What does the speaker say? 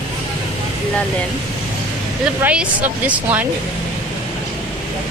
Lalem. The price of this one?